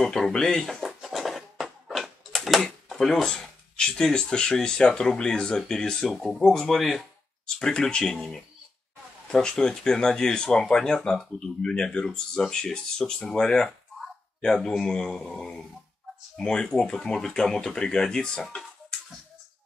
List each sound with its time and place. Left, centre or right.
0.0 s speech: centre
0.8 s a sound: centre
2.9 s speech: centre
6.2 s speech: centre
6.5 s speech: centre